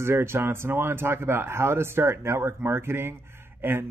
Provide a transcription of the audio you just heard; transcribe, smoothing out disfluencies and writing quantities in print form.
This is Eric Johnson. I want to talk about how to start network marketing and